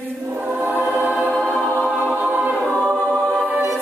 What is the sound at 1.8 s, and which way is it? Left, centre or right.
Music, right.